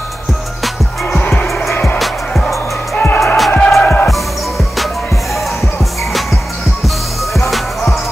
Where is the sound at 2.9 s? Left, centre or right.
Left.